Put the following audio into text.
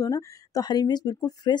हो ना तो हरी मिर्च बिल्कुल फ्रेश।